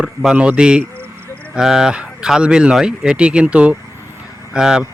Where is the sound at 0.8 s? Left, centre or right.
Right.